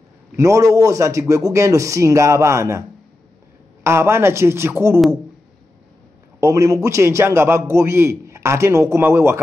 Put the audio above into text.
N'olowooza nti gwe gugenda osinga abaana. Abaana kyekikulu. Omulimu gukyenkya nga bagobye, ate n'okomawo ewaka.